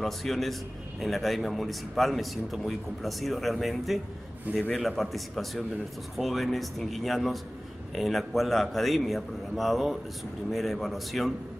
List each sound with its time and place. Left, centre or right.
0.0 s a man's voice: centre